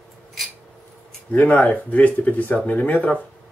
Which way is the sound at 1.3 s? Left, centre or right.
Left.